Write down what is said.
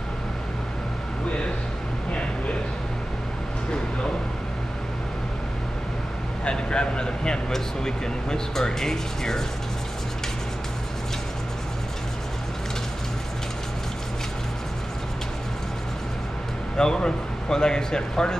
Whisk, hand whisk. Here we go. Had to grab another hand whisk so we can whisk our eggs here. Now we're going to, well, like I said, part of